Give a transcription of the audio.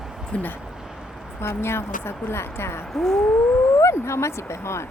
พุ่นน่ะ ความยาวของซากุระจ้าพูนเฮามาสิไปฮอด